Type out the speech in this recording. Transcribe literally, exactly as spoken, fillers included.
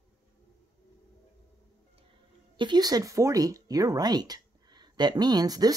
If you said forty, you're right. That means this